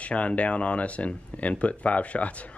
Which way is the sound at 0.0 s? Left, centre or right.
Left.